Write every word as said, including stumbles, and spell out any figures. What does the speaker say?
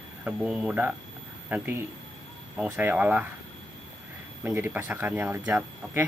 Rebung muda nanti mau saya olah menjadi pasakan yang lezat. Oke.